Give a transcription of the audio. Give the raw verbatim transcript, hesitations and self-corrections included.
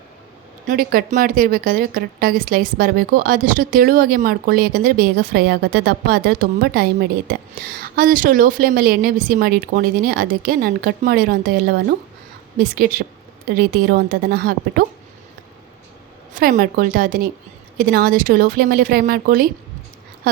ನೋಡಿ, ಕಟ್ ಮಾಡ್ತಿರ್ಬೇಕಾದ್ರೆ ಕರೆಕ್ಟಾಗಿ ಸ್ಲೈಸ್ ಬರಬೇಕು. ಆದಷ್ಟು ತೆಳುವಾಗೆ ಮಾಡ್ಕೊಳ್ಳಿ, ಯಾಕಂದರೆ ಬೇಗ ಫ್ರೈ ಆಗುತ್ತೆ. ದಪ್ಪ ಆದರೆ ತುಂಬ ಟೈಮ್ ಹಿಡಿಯುತ್ತೆ. ಆದಷ್ಟು ಲೋ ಫ್ಲೇಮಲ್ಲಿ ಎಣ್ಣೆ ಬಿಸಿ ಮಾಡಿ ಇಟ್ಕೊಂಡಿದ್ದೀನಿ. ಅದಕ್ಕೆ ನಾನು ಕಟ್ ಮಾಡಿರೋವಂಥ ಎಲ್ಲವನ್ನು ಬಿಸ್ಕೆಟ್ ರೀತಿ ಇರುವಂಥದ್ದನ್ನು ಹಾಕಿಬಿಟ್ಟು ಫ್ರೈ ಮಾಡ್ಕೊಳ್ತಾ ಇದ್ದೀನಿ. ಇದನ್ನು ಆದಷ್ಟು ಲೋ ಫ್ಲೇಮಲ್ಲಿ ಫ್ರೈ ಮಾಡ್ಕೊಳ್ಳಿ.